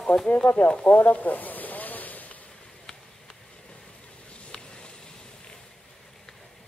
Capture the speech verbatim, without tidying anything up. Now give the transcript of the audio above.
ごじゅうごびょうごろく。